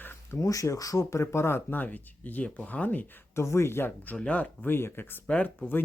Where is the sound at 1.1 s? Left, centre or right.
Left.